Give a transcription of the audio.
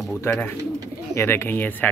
कबूतर है, ये देखें, ये सेट।